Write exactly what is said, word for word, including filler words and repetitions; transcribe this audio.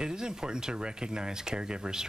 It is important to recognize caregivers.